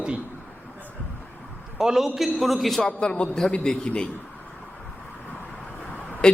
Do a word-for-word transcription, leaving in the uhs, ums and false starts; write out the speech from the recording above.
অলৌকিক কোনো কিছু আপনার মধ্যে আমি দেখি নেই। এই।